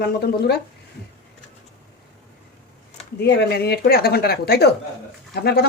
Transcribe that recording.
মতন বন্ধুরা দিয়ে এবার ম্যারিনেট করে আধা ঘন্টা রাখবো, তাই তো? আপনার কথা।